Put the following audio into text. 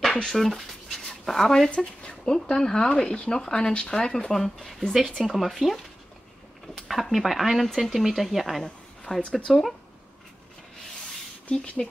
Ecken schön bearbeitet sind. Und dann habe ich noch einen Streifen von 16,4. Habe mir bei einem Zentimeter hier eine Falz gezogen. Die knicke